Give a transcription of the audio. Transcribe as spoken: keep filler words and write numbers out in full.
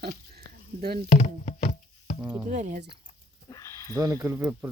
दोन किलो. किती झाले आज? दोन किलो पेपर.